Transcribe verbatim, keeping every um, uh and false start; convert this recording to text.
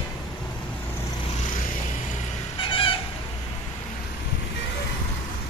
(no speech)